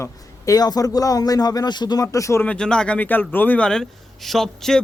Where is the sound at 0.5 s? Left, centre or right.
Left.